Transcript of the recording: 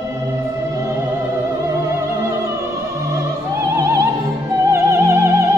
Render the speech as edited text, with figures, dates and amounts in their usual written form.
(no speech)